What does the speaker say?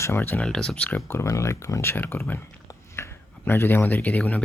আমার চ্যানেলটা সাবস্ক্রাইব করবেন, like, comment, share করবেন। আপনারা যদি আমাদেরকে দিয়ে কোনো